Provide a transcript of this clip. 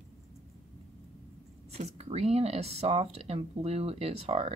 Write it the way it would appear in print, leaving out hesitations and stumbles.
It says green is soft and blue is hard.